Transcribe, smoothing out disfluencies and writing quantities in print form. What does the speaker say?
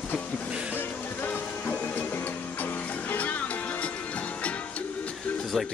This is like